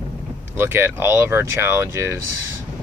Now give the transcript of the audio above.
Look at all of our challenges.